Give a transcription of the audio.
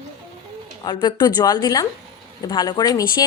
অল্প একটু জল দিলাম, ভালো করে মিশিয়ে।